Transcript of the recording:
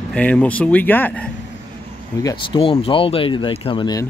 And we'll see what we got. We got storms all day today coming in.